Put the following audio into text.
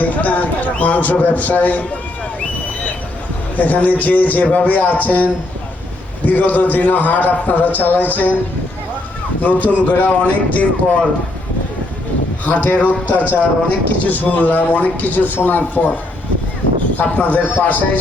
না, মাংস ব্যবসায়ী, এখানে যে যেভাবে আছেন, বিগত দিনও হাট আপনারা চালাইছেন, নতুন করে অনেক দিন পর হাটের অত্যাচার অনেক কিছু শুনলাম, অনেক কিছু শোনার পর আপনাদের পাশে।